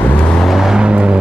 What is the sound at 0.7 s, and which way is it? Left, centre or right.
Vehicle, right.